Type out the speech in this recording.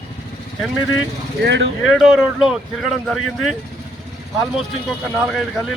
8 7 రోడ్లో తిరగడం జరిగింది. ఆల్మోస్ట్ ఇంకొక 4-5 గల్లీలు.